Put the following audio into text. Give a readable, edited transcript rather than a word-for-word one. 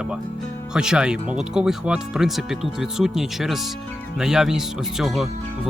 Хоча і молотковий хват, в принципі, тут відсутній через наявність ось цього.